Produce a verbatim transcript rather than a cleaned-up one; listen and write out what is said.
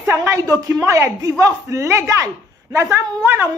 Ngai document ya divorce légal. Naza mwana.